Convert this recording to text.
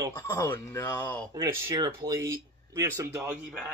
Oh no. We're gonna share a plate. We have some doggy bags.